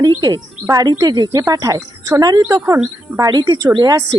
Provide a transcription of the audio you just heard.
সোনারিকে বাড়িতে ডেকে পাঠায়। সোনারি তখন বাড়িতে চলে আসে।